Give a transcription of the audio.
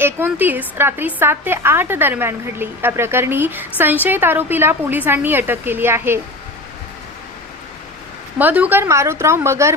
29 रात्री 7 ते 8 दरम्यान घडली. या प्रकरणी संशयित आरोपीला पोलिसांनी अटक केली आहे. मधुकर मारुतराव मगर.